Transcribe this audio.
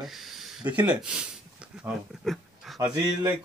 দেখিলে? হ'ব। আজিলৈ।